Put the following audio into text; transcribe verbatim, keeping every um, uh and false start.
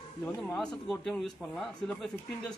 இது வந்து மாதத்துக்கு ஒரு டைம் யூஸ் பண்ணலாம். சில பேர் ஃபிஃப்டீன் டேஸ்.